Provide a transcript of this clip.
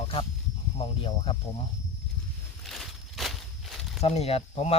ครับ หม่องเดียวครับผม ส่ำนี้ก็ผมว่า